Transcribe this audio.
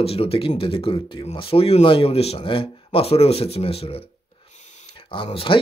自動的に出てくるっていう、まあそういう内容でしたね。まあそれを説明する。最